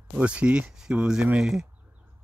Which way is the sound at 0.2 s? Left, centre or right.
Centre.